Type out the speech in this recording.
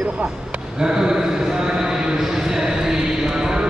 Готовится к 63 килограмм.